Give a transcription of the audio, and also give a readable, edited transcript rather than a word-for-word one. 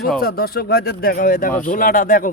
দর্শক ভাইদের দেখো, এই দেখো ঝোলাটা দেখো।